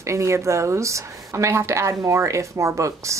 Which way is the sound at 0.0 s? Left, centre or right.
Right.